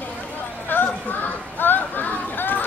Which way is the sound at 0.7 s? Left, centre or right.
Left.